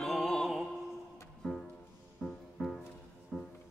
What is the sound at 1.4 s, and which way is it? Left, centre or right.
Music, centre.